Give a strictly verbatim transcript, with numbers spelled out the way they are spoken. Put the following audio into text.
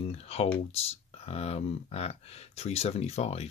Holds um, at three seventy-five.